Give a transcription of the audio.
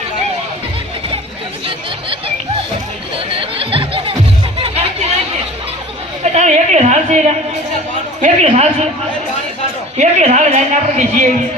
તારે એકલે હાલશે રા, એકલે હાલશે, એકલે હાલે જાય ને આપણે બીજી આવી.